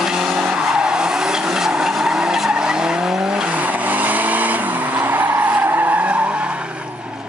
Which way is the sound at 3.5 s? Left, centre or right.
Right.